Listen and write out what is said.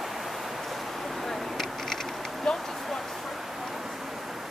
Y'all just walk straight across.